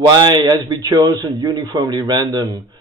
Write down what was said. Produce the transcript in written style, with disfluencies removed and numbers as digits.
Y has been chosen uniformly random.